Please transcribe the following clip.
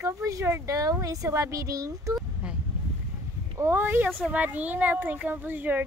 Campos do Jordão, esse é o labirinto. Vai. Oi, eu sou Marina, eu tô em Campos do Jordão.